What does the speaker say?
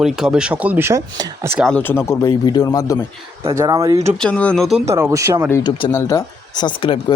পরীক্ষা হবে, সকল বিষয় আজকে আলোচনা করবো এই ভিডিওর মাধ্যমে। তাই যারা আমার ইউটিউব চ্যানেলে নতুন, তারা অবশ্যই আমার ইউটিউব চ্যানেলটা সাবস্ক্রাইব করে।